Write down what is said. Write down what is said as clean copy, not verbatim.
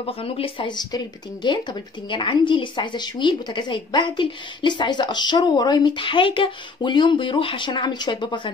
بابا غنوج، لسه عايزه اشتري البتنجان، طب البتنجان عندي، لسه عايزه اشويه، البوتاجاز هيتبهدل، لسه عايزه اقشره، ورايا 100 حاجة، واليوم بيروح عشان اعمل شوية بابا غنوج.